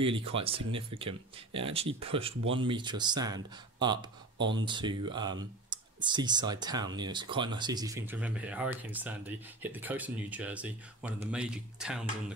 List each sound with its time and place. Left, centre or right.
0.0 s speech: centre
4.4 s speech: right
4.6 s speech: centre